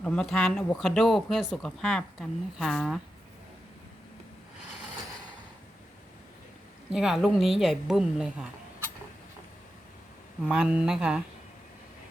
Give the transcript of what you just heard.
เรามาทานอะโวคาโดเพื่อสุขภาพกันนะคะ นี่ค่ะลูกนี้ใหญ่บึ้มเลยค่ะ มันนะคะ